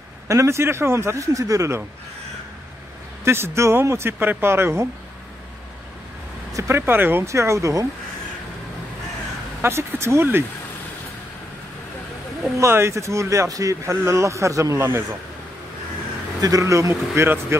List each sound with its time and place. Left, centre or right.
0.3 s speech: right
3.3 s speech: right
6.7 s speech: right
7.2 s speech: right
9.6 s speech: right
12.5 s speech: right
13.5 s speech: right
14.8 s speech: right
16.3 s speech: right
16.9 s speech: right